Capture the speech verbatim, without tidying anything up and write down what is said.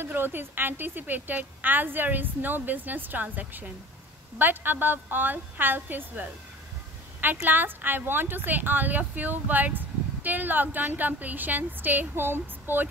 Growth is anticipated as there is no business transaction. But above all, health is wealth. At last, I want to say only a few words. Till lockdown completion, stay home, support.